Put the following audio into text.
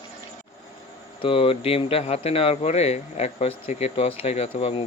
তো ডিমটা হাতে নেওয়ার পরে এক পাশ থেকে টর্চ লাইট অথবা।